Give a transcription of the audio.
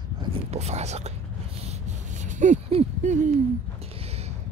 Megint pofázok.